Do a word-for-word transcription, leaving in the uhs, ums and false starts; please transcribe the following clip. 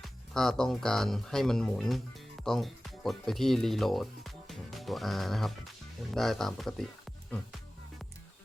ถ้าต้องการให้มันหมุนต้องกดไปที่ Reload ตัว R นะครับ หมุนได้ตามปกติ